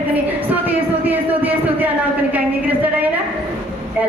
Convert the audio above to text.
స్తుతి స్తుతి స్తుతి స్తుతి అని అనుకుని అంగీకరిస్తాడు ఆయన.